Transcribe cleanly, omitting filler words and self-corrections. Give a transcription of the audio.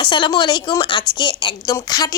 আসসালামু আলাইকুম। আজকে একদম খাঁটি।